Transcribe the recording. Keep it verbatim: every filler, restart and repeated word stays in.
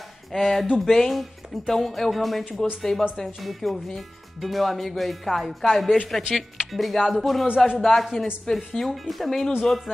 é, do bem. Então eu realmente gostei bastante do que eu vi do meu amigo aí, Caio. Caio, beijo pra ti, obrigado por nos ajudar aqui nesse perfil e também nos outros, né?